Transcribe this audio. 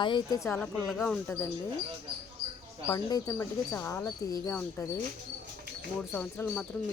కాయ అయితే చాలా పుల్లగా ఉంటుందండి. పండు అయితే మట్టుకు చాలా తీయగా ఉంటుంది. 3 సంవత్సరాలు మాత్రం.